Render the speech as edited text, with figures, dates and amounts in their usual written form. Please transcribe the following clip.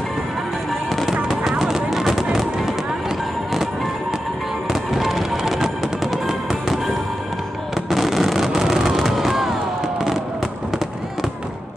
Con nhìn thấy sàn pháo ở dưới nó bắn lên.